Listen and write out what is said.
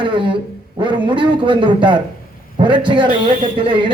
ஒரு முடிவுக்கு வந்து விட்டார். புரட்சிகர இயக்கத்திலே.